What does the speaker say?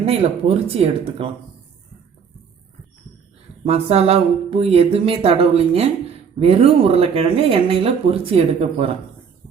எண்ணெயில் பொரித்து எடுத்துக்கலாம். மசாலா உப்பு எதுவுமே தடவுலிங்க. வெறும் உருளைக்கிழங்கு எண்ணெயில் பொரித்து எடுக்க போகிறேன்.